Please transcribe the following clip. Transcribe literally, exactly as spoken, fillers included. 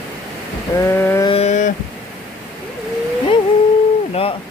เออ เนาะ.